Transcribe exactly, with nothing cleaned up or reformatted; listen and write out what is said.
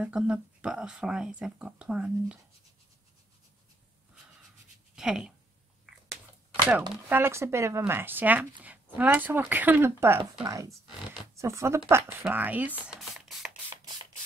Work on the butterflies I've got planned. Okay, so that looks a bit of a mess, yeah? So let's work on the butterflies. So for the butterflies,